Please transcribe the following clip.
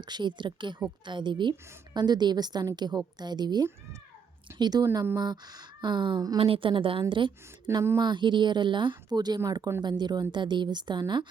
ಕ್ಷೇತ್ರಕ್ಕೆ ಹೋಗ್ತಾ ಇದ್ದೀವಿ, ಒಂದು ದೇವಸ್ಥಾನಕ್ಕೆ ಹೋಗ್ತಾ ಇದ್ದೀವಿ. ಇದು ನಮ್ಮ ಮನೆತನದ, ಅಂದರೆ ನಮ್ಮ ಹಿರಿಯರೆಲ್ಲ ಪೂಜೆ ಮಾಡ್ಕೊಂಡು ಬಂದಿರುವಂಥ ದೇವಸ್ಥಾನ.